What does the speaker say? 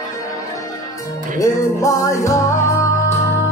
In my arms.